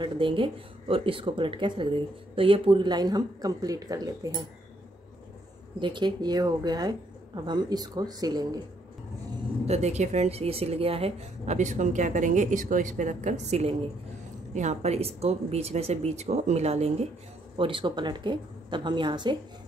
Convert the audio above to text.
पलट देंगे और इसको पलट के ऐसे रख देंगे। तो ये पूरी लाइन हम कंप्लीट कर लेते हैं। देखिए ये हो गया है। अब हम इसको सिलेंगे। तो देखिए फ्रेंड्स ये सिल गया है। अब इसको हम क्या करेंगे, इसको इस पर रख कर सिलेंगे। यहाँ पर इसको बीच में से बीच को मिला लेंगे और इसको पलट के तब हम यहाँ से।